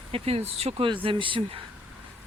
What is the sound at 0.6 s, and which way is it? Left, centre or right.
Speech, centre.